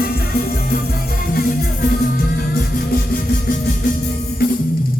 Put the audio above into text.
ไปกันนะจ๊ะ